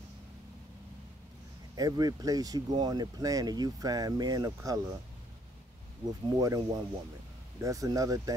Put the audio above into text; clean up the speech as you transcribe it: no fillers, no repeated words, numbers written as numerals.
Every place you go on the planet, you find men of color with more than one woman. That's another thing.